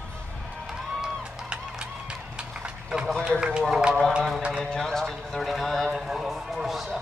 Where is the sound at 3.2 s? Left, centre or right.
Centre.